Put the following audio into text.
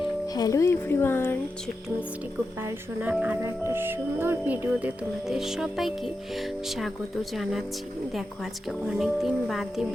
Hello everyone, ছোট্ট মিষ্টি গোপাল সোনার আরও একটা সুন্দর ভিডিওতে তোমাদের সবাইকে স্বাগত জানাচ্ছি। দেখো, আজকে অনেক দিন বাদে।